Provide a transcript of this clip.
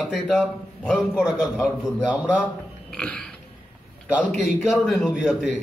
এটা ভয়ঙ্কর আকার ধারণ করবে। আমরা কালকে এই কারণে নদিয়াতে